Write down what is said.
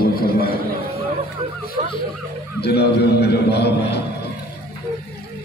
फरमाए। जनाब उम्मे रबाब।